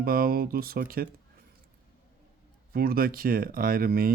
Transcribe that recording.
Bağlı olduğu soket. Buradaki ayrı main.